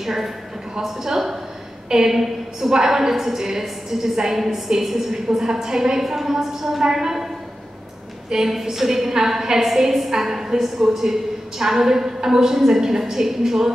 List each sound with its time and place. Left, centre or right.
0.0 s a woman's voice: centre
8.5 s a woman's voice: centre